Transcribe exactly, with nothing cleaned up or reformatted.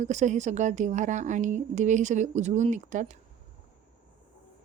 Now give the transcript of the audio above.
कसं हे सगळा देव्हारा आणि दिवे हे सगळे उजळून निघतात.